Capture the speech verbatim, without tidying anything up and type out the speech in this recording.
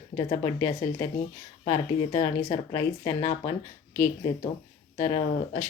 ज्याचा बड्डे असेल त्यांनी पार्टी देतात आणि सरप्राईज त्यांना आपण केक देतो. तर अशा.